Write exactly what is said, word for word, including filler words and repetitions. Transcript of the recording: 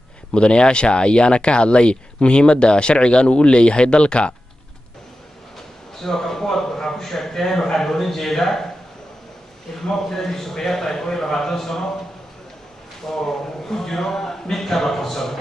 Mudanayaasha ayaana ka hadlay muhiimadda sharcigan uu u leeyahay dalka. Sidoo kale kuwaad waxaa ku sheegteen waxaa loola jeedaa ilmo da'diisu ka yar tahay kow iyo labaatan sano oo uu ku jiro midka la korsado.